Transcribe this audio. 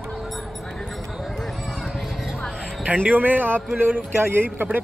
ठंडियों में आप लोग क्या यही कपड़े?